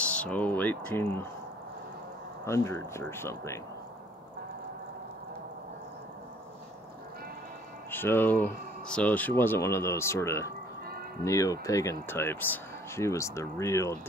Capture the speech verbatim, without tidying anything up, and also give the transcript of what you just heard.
So eighteen hundreds or something. So, so she wasn't one of those sort of neo-pagan types. She was the real